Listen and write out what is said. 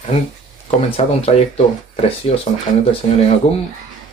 Han comenzado un trayecto precioso en los caminos del Señor. En algún